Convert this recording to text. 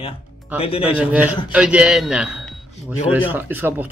Ah, Belle de neige. Again. Bon, Il revient. Il sera pour.